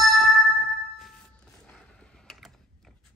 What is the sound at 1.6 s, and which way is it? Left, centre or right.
Mechanisms, centre.